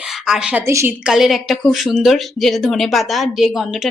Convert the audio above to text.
আর সাথে শীতকালের একটা খুব সুন্দর যেটা ধনেপাতা, যে গন্ধটা।